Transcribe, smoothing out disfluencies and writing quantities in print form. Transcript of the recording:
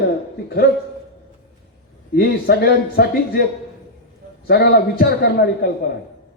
ती खरंच ही सगळ्यांसाठीच एक सगळ्याला विचार करणारी कल्पना आहे.